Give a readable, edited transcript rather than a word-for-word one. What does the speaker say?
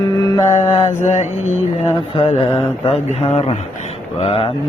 Sa'ila fala taghar. Wa.